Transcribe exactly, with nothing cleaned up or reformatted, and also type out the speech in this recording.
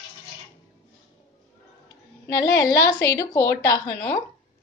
நல்லா எல்லா சைடும் கோட் ஆகணும்.